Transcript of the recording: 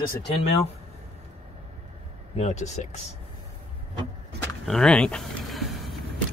Is this a 10 mil? No, it's a 6. All right.